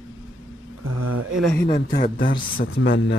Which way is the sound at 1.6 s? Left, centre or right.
Left.